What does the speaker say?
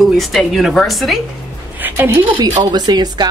Bowie State University, and he will be overseeing Sky.